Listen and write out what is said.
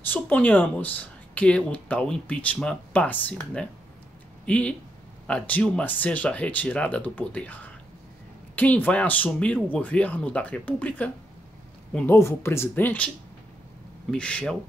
Suponhamos que o tal impeachment passe, né? E a Dilma seja retirada do poder. Quem vai assumir o governo da República? O novo presidente? Michel.